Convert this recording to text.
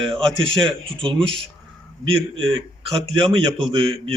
Ateşe tutulmuş bir katliamın yapıldığı bir